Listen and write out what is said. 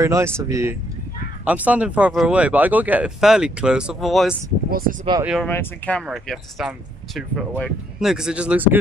Very nice of you. I'm standing farther away, but I gotta get fairly close, otherwise. What's this about your amazing camera if you have to stand 2 foot away? No, because it just looks good.